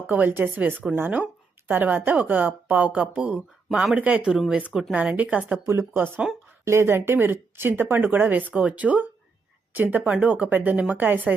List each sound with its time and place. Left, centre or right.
0.1 s a woman's voice: right
5.6 s a woman's voice: right